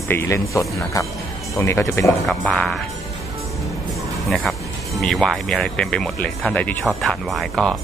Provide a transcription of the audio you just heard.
ตรีเล่นสดนะครับ ตรงนี้ก็จะเป็นเหมือนกับบาร์ นะครับ มีไวน์มีอะไรเต็มไปหมดเลย ท่านใดที่ชอบทานไวน์ก็